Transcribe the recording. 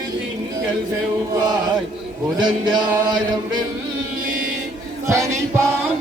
திங்கள் செவ்வாய் புதன் வியாழம் வெள்ளி சனி.